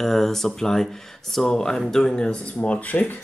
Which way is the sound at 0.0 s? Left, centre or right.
Centre.